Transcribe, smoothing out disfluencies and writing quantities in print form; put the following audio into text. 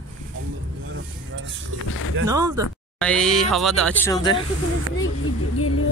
Ne oldu? Ay, hava da açıldı. Geliyor.